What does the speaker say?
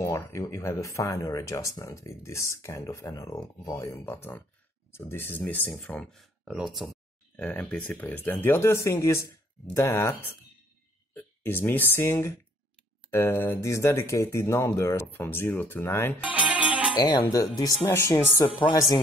More, you have a finer adjustment with this kind of analog volume button. So this is missing from lots of MP3 players. And the other thing is that is missing this dedicated number from 0 to 9. And this machine surprisingly